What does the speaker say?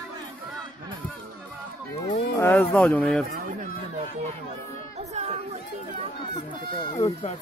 Ez nagyon ért. 5 perc.